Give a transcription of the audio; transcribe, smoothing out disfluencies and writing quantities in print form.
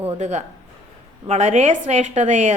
ഓതുക. വളരെ ശ്രേഷ്ഠതയേറിയ.